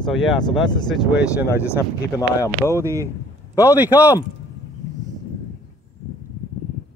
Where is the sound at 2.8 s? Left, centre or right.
Centre.